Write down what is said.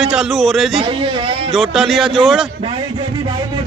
चालू हो रहे जी, जोटा लिया जोड़।